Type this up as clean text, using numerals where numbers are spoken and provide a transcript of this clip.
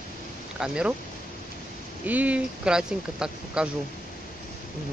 Камеру. И кратенько так покажу.